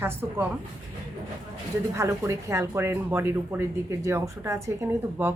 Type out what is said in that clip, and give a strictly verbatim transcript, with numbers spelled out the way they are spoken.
স্বাস্থ্য কম। যদি ভালো করে খেয়াল করেন, বডির উপরের দিকের যে অংশটা আছে, এখানে কিন্তু বক্স।